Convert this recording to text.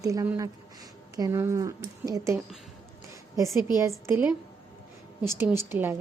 দিলাম না কেন, এতে বেশি পেঁয়াজ দিলে মিষ্টি মিষ্টি লাগে।